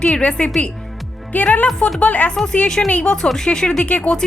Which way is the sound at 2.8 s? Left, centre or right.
Left.